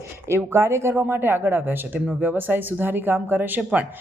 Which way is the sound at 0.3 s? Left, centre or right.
Right.